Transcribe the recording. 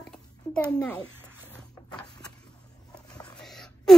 The night.